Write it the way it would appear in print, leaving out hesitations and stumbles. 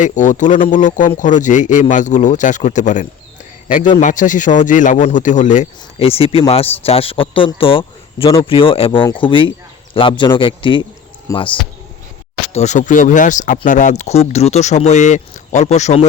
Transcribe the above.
ও তুলনামূলক কম খরচেই এই মাছগুলো চাষ করতে পারেন। একজন মাছ চাষি সহজেই লাভবান হতে হলে এই সিপি মাছ চাষ অত্যন্ত জনপ্রিয় এবং খুবই লাভজনক একটি মাছ। তো সুপ্রিয় ভিউয়ার্স, আপনারা খুব দ্রুত সময়ে অল্প সময়।